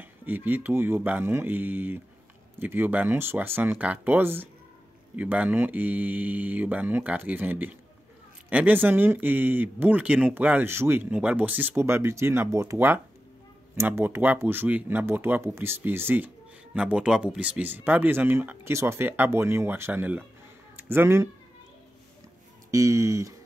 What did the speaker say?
Epi tou yo ba nou, epi yo ba nou 74, yo ba nou 82. Ebyen zanmi m, e boul ke nou pral jwe, nou pral ba w 6 pwobabilite, n ap ba w 3, n ap ba w 3 pou jwe, n ap ba w 3 pou plis peze, n ap ba w 3 pou plis peze. Pa bliye zanmi m, ke swa fè abòne ou ak chanèl la. Zanmi m, e.